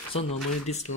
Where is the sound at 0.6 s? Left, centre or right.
Centre.